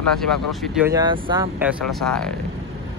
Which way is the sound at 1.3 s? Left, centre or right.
Centre.